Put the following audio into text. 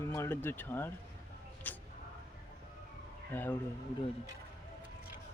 মালটা তো ছাড়। হ্যাঁ, উঠে উঠে গেছে।